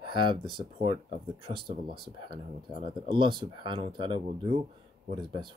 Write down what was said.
Have the support of the trust of Allah subhanahu wa ta'ala, that Allah subhanahu wa ta'ala will do what is best.